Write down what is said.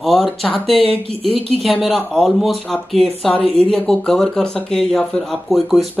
और चाहते हैं कि एक ही कैमरा ऑलमोस्ट आपके सारे एरिया को कवर कर सके या फिर आपको कोई।